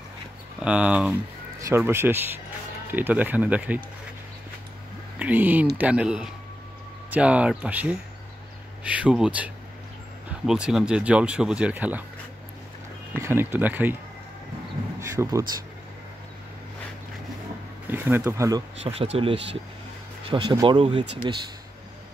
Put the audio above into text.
সর্বশেষ এটা দেখাই, গ্রিন টানেল, চারপাশে সবুজ। বলছিলাম যে জল সবুজের খেলা। এখানে একটু দেখাই সবুজ। এখানে তো ভালো শশা চলে এসছে, শশা বড় হয়েছে বেশ।